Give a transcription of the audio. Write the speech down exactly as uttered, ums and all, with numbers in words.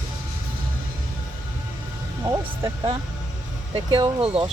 Ось така, таке оголошення.